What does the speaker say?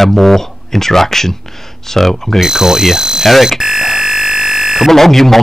More interaction. So I'm going to get caught here. Eric, come along, you monster.